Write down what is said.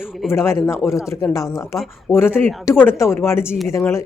ഇവിടെ വരുന്ന ഓരോരുത്തർക്കും ഉണ്ടാകുന്നത്. അപ്പോൾ ഓരോരുത്തർ ഇട്ട് കൊടുത്ത ഒരുപാട് ജീവിതങ്ങൾ.